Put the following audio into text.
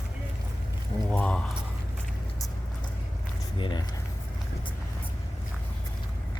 우와, 두 개네.